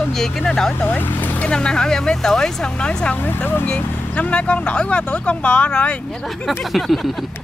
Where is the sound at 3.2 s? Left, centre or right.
Left.